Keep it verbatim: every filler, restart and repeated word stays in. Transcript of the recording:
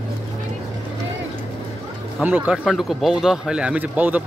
हाम्रो काठमाडौँको बौद्ध, अहिले हामी चाहिँ बौद्ध।